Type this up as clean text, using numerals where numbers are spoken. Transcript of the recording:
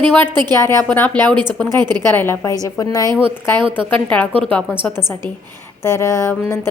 कधी वाटतं की अरे, आपण आपल्या आवडीचं पण काहीतरी करायला पाहिजे, पण नाही होत. काय होतं, कंटाळा करतो आपण स्वतःसाठी. तर नंतर.